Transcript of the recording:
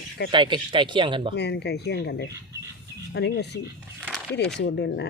ใกล้ใกล้เคียงกันบ่ แม่นใกล้เคียงกันเลย อันนี้ก็สิที่เดสูตรเดินนะ